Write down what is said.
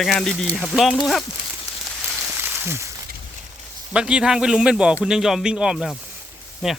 งานดีๆครับ ลองดูครับ บางทีทางเป็นหลุมเป็นบ่อคุณยังยอมวิ่งอ้อมนะครับ เนี่ย